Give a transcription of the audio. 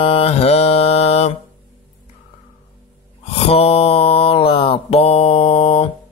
Ha. Khalata.